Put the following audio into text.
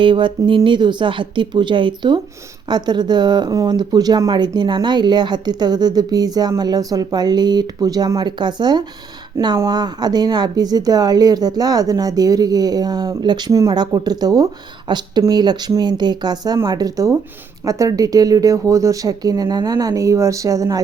ಇವತ್ತು ನಿನ್ನೆ ದಿವಸ ಹತ್ತಿ ಪೂಜೆ ಇತ್ತು. ಆ ಥರದ ಒಂದು ಪೂಜೆ ಮಾಡಿದ್ನಿ ನಾನು. ಇಲ್ಲೇ ಹತ್ತಿ ತೆಗೆದದ್ದು ಬೀಜ ಆಮೇಲೆ ಸ್ವಲ್ಪ ಅಳ್ಳಿ ಇಟ್ಟು ಪೂಜೆ ಮಾಡಿ ಕಾಸ ನಾವು ಅದೇನು ಆ ಬೀಜದ ಅಳ್ಳಿ ಇರ್ತೈತಲ್ಲ, ಅದನ್ನು ದೇವರಿಗೆ ಲಕ್ಷ್ಮಿ ಮಾಡಕ್ಕೆ ಕೊಟ್ಟಿರ್ತೇವೆ. ಅಷ್ಟಮಿ ಲಕ್ಷ್ಮಿ ಅಂತ ಕಾಸ ಮಾಡಿರ್ತೇವೆ. ಆ ಥರ ಡಿಟೇಲ್ ವಿಡಿಯೋ ಹೋದ ವರ್ಷ ಹಾಕೀನಿ ನಾನು. ಈ ವರ್ಷ ಅದನ್ನು.